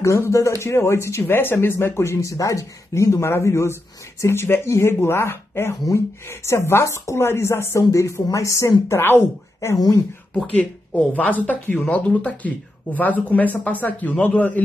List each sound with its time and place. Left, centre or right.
0.0 s speech: left
9.8 s speech: left
10.3 s speech: centre